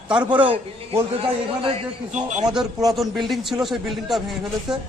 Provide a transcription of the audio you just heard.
তারপরেও বলতে চাই, এখানে যে কিছু আমাদের পুরাতন বিল্ডিং ছিল সেই বিল্ডিংটা ভেঙে ফেলেছে।